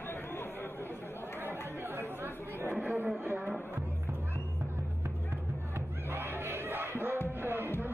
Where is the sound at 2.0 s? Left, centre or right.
Right.